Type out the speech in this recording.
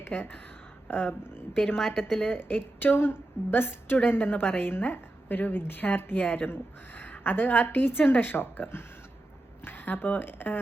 പെരുമാറ്റത്തിൽ ഏറ്റവും best student എന്ന് പറയുന്ന ഒരു വിദ്യാർത്ഥിയായിരുന്നു. അത് ആ ടീച്ചറിന്റെ ഷോക്ക്. അപ്പോൾ.